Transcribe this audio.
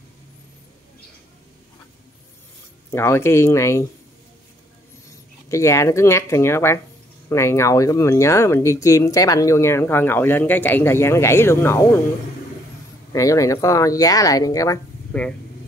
Rồi cái yên này cái da nó cứ ngắt rồi nha các bác. Này ngồi mình nhớ mình đi chim trái banh vô nha, không thôi ngồi lên cái chạy thời gian nó gãy luôn, nổ luôn. Nè chỗ này nó có giá lại nè các bác nè.